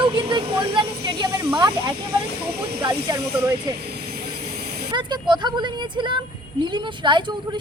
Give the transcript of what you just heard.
কিন্তু এই কল্যাণী স্টেডিয়ামের মাঠ একেবারে সবুজ গালিচার মতো রয়েছে। আজকে কথা বলে নিয়েছিলাম নীলিমেশ রায়চৌধুরীর।